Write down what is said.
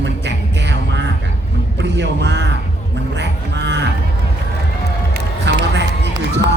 มันแก่นแก้วมากอ่ะ มันเปรี้ยวมาก มันแรกมาก คำว่าแรกนี่คือชอบ